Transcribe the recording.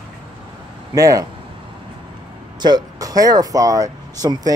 Now, to clarify some things.